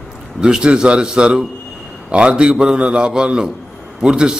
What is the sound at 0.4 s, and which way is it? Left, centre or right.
A man's voice, centre.